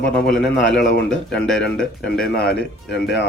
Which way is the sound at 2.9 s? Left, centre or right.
Left.